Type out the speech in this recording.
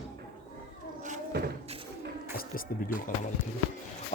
আস্তে আস্তে ভিডিও করা ভালো।